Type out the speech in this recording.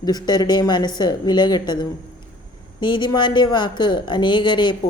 ദുഷ്ടരുടെ മനസ്സ് വിലകെട്ടതും. നീതിമാന്റെ വാക്ക് അനേകരെ.